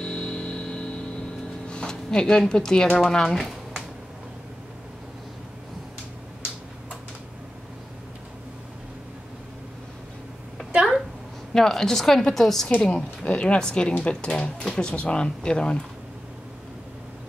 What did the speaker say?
Okay, go ahead and put the other one on. Done? No, just go ahead and put the skating, you're not skating, but the Christmas one on, the other one.